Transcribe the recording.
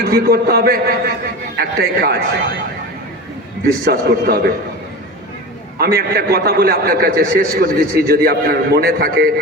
কি করতে হবে? একটাই কাজ, বিশ্বাস করতে হবে। আমি একটা কথা বলে আপনার কাছে শেষ করে দিচ্ছি, যদি আপনার মনে থাকে।